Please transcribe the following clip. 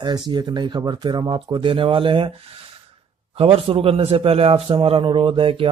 ऐसी एक नई खबर फिर हम आपको देने वाले हैं। खबर शुरू करने से पहले आपसे हमारा अनुरोध है कि।